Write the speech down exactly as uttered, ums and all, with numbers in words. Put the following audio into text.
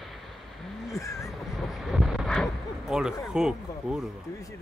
Ole huk, kurwa.